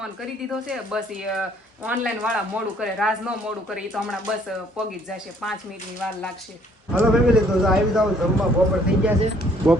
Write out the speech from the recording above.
Phone કરી દીધો છે. બસ એ ઓનલાઈન વાળા મોડું કરે, રાજ ન મોડું કરે. એ તો હમણાં બસ પોગી જ જશે, 5 મિનિટની વાર લાગશે. હલો ફેમિલી, તો આવી જાવ જમવા, બપોર થઈ ગયા છે.